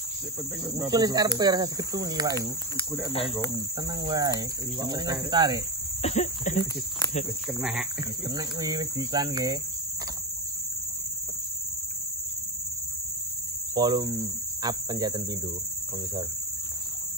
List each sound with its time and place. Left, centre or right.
0.7 s speech: centre
3.1 s speech: left
3.5 s speech: centre
6.0 s speech: left
7.4 s speech: centre
8.0 s speech: centre
13.7 s speech: centre